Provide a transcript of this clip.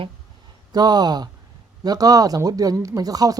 ก็ แล้วก็สมมติเดือนมันก็เข้า